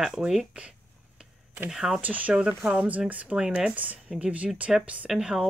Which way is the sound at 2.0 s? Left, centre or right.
Right.